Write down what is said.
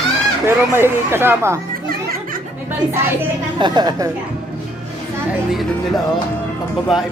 Pero may kasama. May bantay. Ay, iniinom nila oh. Pambabae.